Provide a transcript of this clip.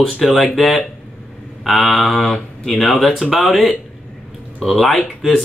Poster like that. You know, that's about it. Like this.